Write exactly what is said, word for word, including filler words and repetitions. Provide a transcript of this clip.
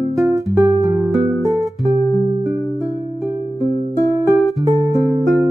(no speech)